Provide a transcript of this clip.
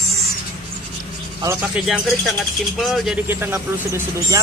Kalau pakai jangkrik sangat simpel, jadi kita nggak perlu seduh-seduh.